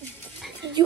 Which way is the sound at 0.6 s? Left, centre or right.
Right.